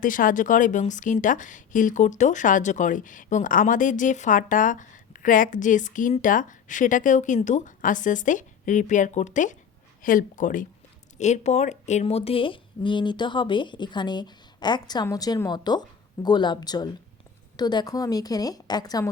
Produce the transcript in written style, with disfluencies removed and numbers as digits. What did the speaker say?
সাহায্য করে এবং স্কিনটা হিল করতেও সাহায্য করে এবং আমাদের যে ফাটা ক্র্যাক যে স্কিনটা সেটাকেও কিন্তু আস্তে আস্তে রিপেয়ার করতে হেল্প করে। এরপর এর মধ্যে নিয়ে নিতে হবে এখানে 1 চামচের মতো গোলাপ জল। তো দেখো, আমি এখানে 1 চামচ।